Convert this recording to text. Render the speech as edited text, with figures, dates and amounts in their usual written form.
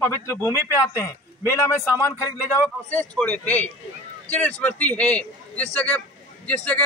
पवित्र भूमि पे आते हैं, मेला में सामान खरीद ले जाओ। अवशेष छोड़े थे, चिर स्मृति है। जिस जगह।